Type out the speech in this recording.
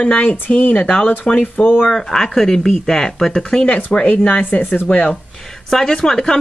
$1.19, $1.24. I couldn't beat that. But the Kleenex were 89 cents as well. So I just want to come